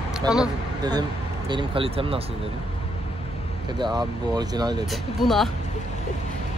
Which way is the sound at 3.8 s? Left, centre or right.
Centre.